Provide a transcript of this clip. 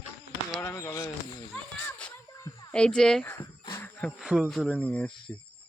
এই যে ফুল তুলে নিয়ে এসেছি।